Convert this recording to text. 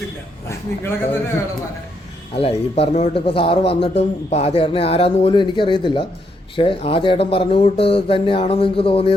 നിങ്ങളൊക്കെ തന്നെ വേണം. അല്ല, ഈ പറഞ്ഞ തൊട്ട് ഇപ്പോൾ സാറ് വന്നിട്ടും ഇപ്പം ആ ചേട്ടനെ ആരാന്ന് പോലും എനിക്കറിയത്തില്ല. പക്ഷേ ആ ചേട്ടൻ പറഞ്ഞ കൂട്ട് തന്നെയാണോ നിങ്ങൾക്ക് തോന്നിയത്?